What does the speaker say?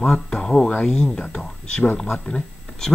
待った方がいいんだと。しばらく待ってね。しば